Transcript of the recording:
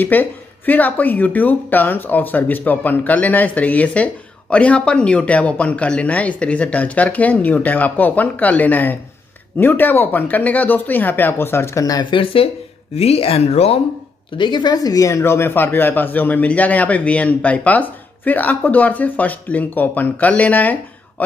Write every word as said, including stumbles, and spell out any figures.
पे। फिर आपको YouTube terms of service पे ओपन कर लेना है इस तरीके से, और यहाँ पर new tab open कर लेना है। इस तरीके से टच करके न्यू टैब आपको ओपन कर लेना है। New tab open करने का दोस्तों यहाँ पे आपको सर्च करना है फिर से V N रोम। तो देखिए friends, V N ROM F R P bypass जो हमें मिल जाएगा यहाँ पे V N bypass. फिर आपको दोबारा से फर्स्ट लिंक को ओपन कर लेना है। और